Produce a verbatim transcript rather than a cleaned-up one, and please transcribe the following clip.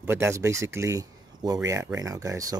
But that's basically where we're at right now, guys. So.